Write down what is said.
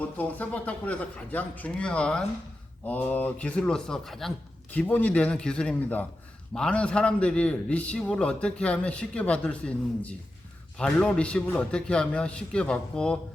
보통 세팍타크로에서 가장 중요한 기술로서 가장 기본이 되는 기술입니다. 많은 사람들이 리시브를 어떻게 하면 쉽게 받을 수 있는지, 발로 리시브를 어떻게 하면 쉽게 받고